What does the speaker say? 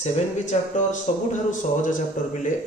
7B chapter ସବୁଠାରୁ ସହଜ chapter ପିଲେ।